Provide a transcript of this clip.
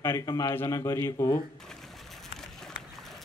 कार्यक्रम आयोजना गरिएको हो।